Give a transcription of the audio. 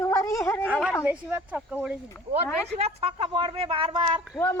আমার বেশিরভাগ ছক্কা পড়েছিল। ওর বেশিরভাগ ছক্কা পড়বে বারবার। ও।